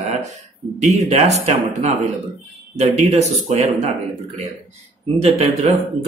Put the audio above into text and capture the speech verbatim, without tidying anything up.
D dash term மட்டும்தான் available. இந்த D dash square வந்து அவைலபிள் கிடையாது. இந்த டயத்தில் இங்கே.